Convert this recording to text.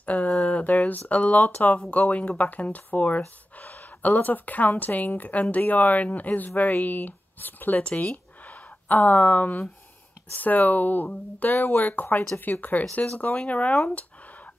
There's a lot of going back and forth, a lot of counting, and the yarn is very splitty. So there were quite a few curses going around.